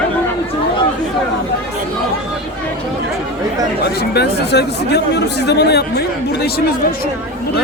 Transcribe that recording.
Bak şimdi ben size saygısızlık yapmıyorum, siz de bana yapmayın. Burada işimiz var. Şu, burada.